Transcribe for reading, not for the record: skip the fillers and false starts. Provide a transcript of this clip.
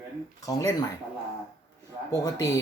ของเล่นใหม่ ปกติ